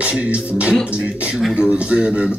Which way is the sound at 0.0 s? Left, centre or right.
Right.